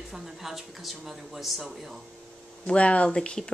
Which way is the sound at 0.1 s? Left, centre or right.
Centre.